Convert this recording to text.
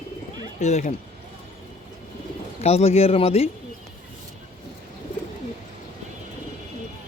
এই দেখেন কাজলা গিয়ারের মাদি।